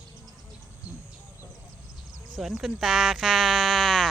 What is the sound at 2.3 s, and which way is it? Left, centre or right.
Speech, centre.